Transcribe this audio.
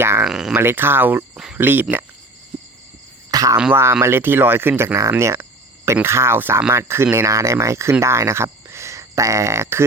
อย่างเมล็ดข้าวลีบเนี่ย ถามว่าเมล็ดที่ลอยขึ้นจากน้ำเนี่ย เป็นข้าวสามารถขึ้นในนาได้ไหมขึ้นได้นะครับ แต่ขึ้น